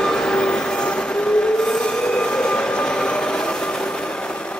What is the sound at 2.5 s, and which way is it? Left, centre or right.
Train, left.